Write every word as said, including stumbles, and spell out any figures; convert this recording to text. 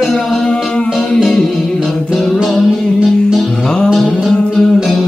Radharani, Radharani, Radharani.